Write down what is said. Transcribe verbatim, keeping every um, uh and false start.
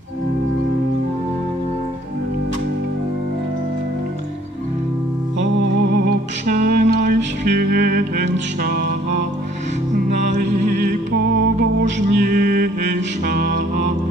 O Przenajświętsza, najpobożniejsza.